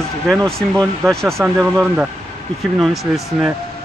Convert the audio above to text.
Renault Symbol, Dacia Sandero'ların da 2013 ve üstüne.